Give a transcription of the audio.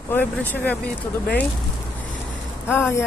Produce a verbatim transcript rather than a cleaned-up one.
Oi, Bruxa Gabi, tudo bem? Ai,